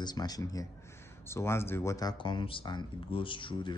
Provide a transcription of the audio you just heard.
This machine here. So once the water comes and it goes through the